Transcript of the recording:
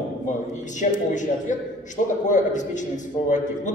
Исчерпывающий ответ, что такое обеспеченный цифровой актив. Ну,